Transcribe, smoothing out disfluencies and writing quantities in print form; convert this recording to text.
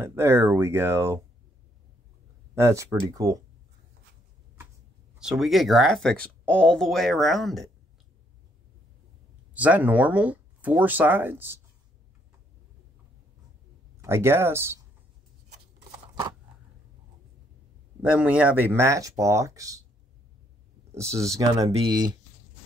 There we go. That's pretty cool. So we get graphics all the way around it. Is that normal? Four sides? I guess. Then we have a matchbox. This is going to be